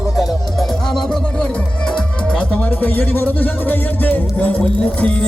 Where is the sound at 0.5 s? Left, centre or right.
Centre.